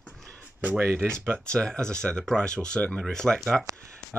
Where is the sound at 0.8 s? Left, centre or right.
Right.